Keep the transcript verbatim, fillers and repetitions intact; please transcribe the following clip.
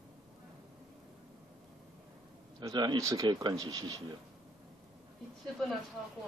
那这样一次可以灌几 C C 啊？一次不能超过。